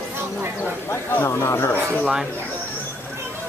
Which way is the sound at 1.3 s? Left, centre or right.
Left.